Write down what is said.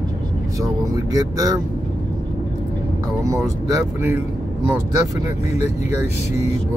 So when we get there, I will most definitely let you guys see.